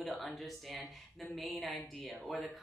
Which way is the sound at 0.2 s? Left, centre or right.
Centre.